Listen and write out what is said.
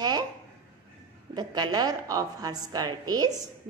The colour of her skirt is